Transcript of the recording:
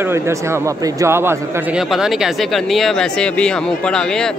और इधर से हम अपनी जॉब हासिल कर सकें। पता नहीं कैसे करनी है, वैसे अभी हम ऊपर आ गए हैं।